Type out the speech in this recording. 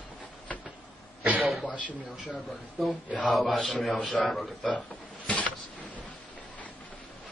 Yahweh Ba'ashem Yahushua Barakatah. Yahweh Ba'ashem Yahushua Barakatah.